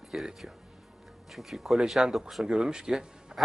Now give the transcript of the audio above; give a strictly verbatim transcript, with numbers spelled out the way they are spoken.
gerekiyor. Çünkü kolajen dokusu görülmüş ki.